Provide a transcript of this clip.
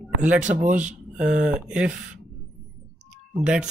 Let's suppose if that